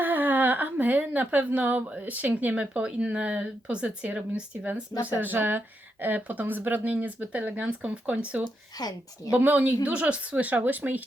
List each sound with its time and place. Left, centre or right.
0.0 s speech: right
8.8 s a woman's voice: left
9.3 s speech: right